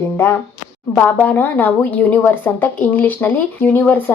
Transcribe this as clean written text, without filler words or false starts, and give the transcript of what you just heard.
ಬಾಬಾನ ನಾವು ಯೂನಿವರ್ಸ್ ಅಂತ, ಇಂಗ್ಲಿಷ್ನಲ್ಲಿ ಯೂನಿವರ್ಸ್.